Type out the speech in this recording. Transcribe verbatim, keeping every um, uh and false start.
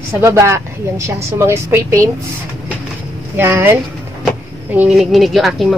Sa baba, yan siya. So, mga spray paints. Yan. Nanginginig-nginig yung aking mga